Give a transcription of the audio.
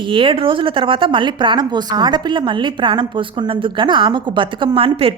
7 రోజుల తర్వాత మళ్ళీ ప్రాణం పోసుకుంది. ఆడపిల్ల మళ్ళీ ప్రాణం పోసుకున్నందుకు గాను ఆమెకు బతుకమ్మ అని పేరు.